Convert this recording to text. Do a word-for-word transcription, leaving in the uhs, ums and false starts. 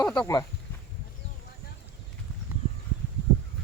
તકમાં.